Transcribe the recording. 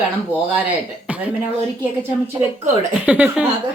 വേണം പോകാനായിട്ട്. അന്നേരം പിന്നെ അവൾ ഒരുക്കിയൊക്കെ ചമച്ച് വെക്കും അവിടെ. അത്.